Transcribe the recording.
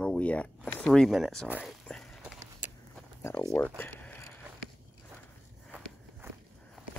Are we at? 3 minutes, all right. That'll work.